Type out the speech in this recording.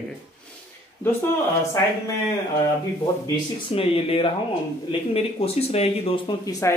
दोस्तों शायद मैं अभी बहुत बेसिक्स में ये ले रहा हूँ, लेकिन मेरी कोशिश रहेगी दोस्तों कि शायद।